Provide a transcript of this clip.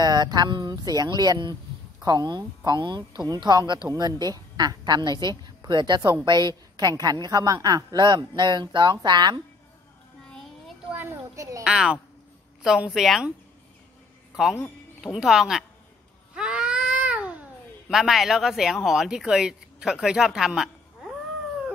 ทำเสียงเรียนของถุงทองกับถุงเงินดิอ่ะทำหน่อยสิเผื่อจะส่งไปแข่งขันกับเขามั่งอ่ะเริ่ม1 2 3 ไหนตัวหนูติดแล้ว อ้าว ส่งเสียง ของถุงทองอ่ะ ทอง ไม่แล้วก็เสียงหอนที่เคยชอบทำอ่ะ